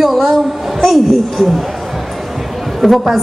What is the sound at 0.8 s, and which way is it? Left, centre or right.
Speech, centre.